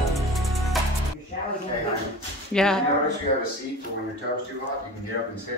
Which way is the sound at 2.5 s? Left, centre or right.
Centre.